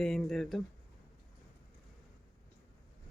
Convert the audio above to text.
İndirdim.